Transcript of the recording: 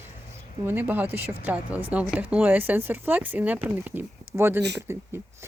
Вони багато що втратили. Знову технологія Sensor Flex і непроникні. Водонепроникні.